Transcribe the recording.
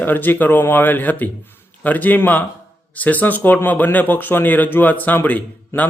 અરજી કરવામાં આવેલ હતી. અરજીમાં સેશન્સ કોર્ટમાં બંને પક્ષોની રજૂઆત સાંભળી.